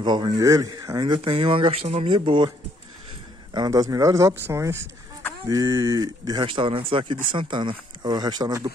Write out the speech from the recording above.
Envolvem ele, ainda tem uma gastronomia boa. É uma das melhores opções de restaurantes aqui de Santana. É o restaurante do